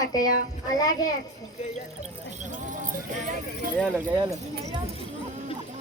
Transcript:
అక్కయ్య. అలాగే అక్కయ్య. గయాలు గయాలు.